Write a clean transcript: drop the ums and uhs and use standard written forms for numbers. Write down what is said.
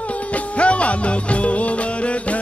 હે વાલો ગોવર્ધન.